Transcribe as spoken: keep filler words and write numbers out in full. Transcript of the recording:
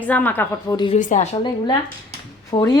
জামা কাপড় পরি রয়েছে, আসলে এগুলা পরি।